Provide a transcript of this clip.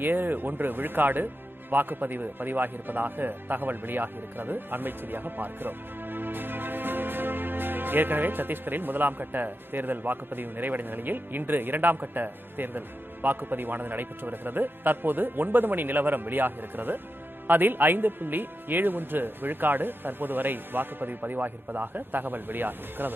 71 விழுக்காடு வாக்குப்பதிவு பதிவாகியிருப்பதாக தகவல் வெளியாகி இருக்கிறது. அண்மை செய்தியாக பார்க்கிறோம். ஏற்கனவே சத்தீஸ்கரில் முதலாம் கட்ட தேர்தல் வாக்குப்பதிவு நிறைவடைந்த நிலையில் இன்று இரண்டாம் கட்ட தேர்தல் வாக்குப்பதிவானது நடைபெற்று வருகிறது. தற்போது 9 மணி நிலவரம் வெளியாகி இருக்கிறது. அதில் 5.71 விழுக்காடு தற்போது வரை வாக்குப்பதிவு பதிவாகியிருப்பதாக தகவல் வெளியாகியிருக்கிறது.